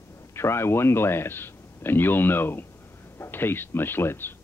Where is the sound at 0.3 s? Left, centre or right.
Left.